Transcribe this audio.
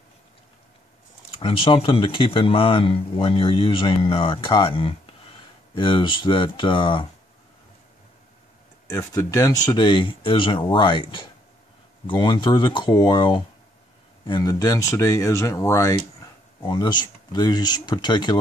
And something to keep in mind when you're using cotton is that if the density isn't right going through the coil and the density isn't right on these particular